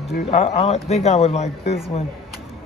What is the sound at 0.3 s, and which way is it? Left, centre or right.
Speech, centre.